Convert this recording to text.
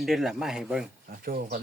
เด่นล่ะมาให้เบิ่ง โชว์พอ